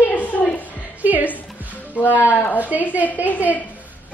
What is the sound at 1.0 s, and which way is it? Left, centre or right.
Speech, right.